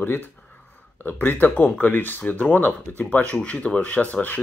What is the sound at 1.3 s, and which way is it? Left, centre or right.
Speech, left.